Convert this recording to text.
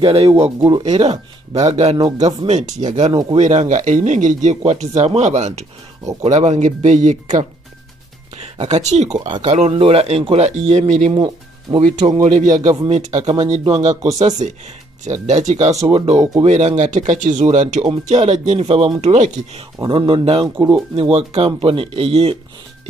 Galayo waggulu era baagaana, gavumenti yagaana okubeera nga erina engeri gyekwatizaamu abantu okulaba ng'ebbeeyi ekka. Akakiiko akalondoola enkola y'emirimu mu bitongole bya gavumenti akamanyiddwa nga COSASE kyaddaaki kasobodde okubeera nga tekakizuula nti omukyala Jennifer Bamuturaki, ono nno nankulu wa kampani.